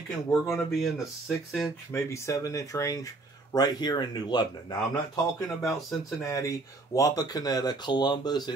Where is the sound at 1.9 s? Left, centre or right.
Centre.